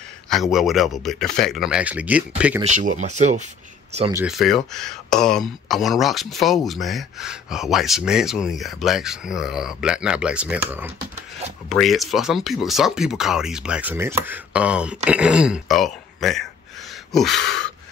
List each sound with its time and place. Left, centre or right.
0.3 s speech: centre
2.6 s speech: right
4.2 s speech: centre